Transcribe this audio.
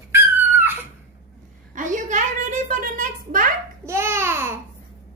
Are you guys ready for the next bug? Yeah.